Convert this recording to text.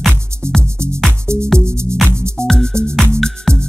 (no speech)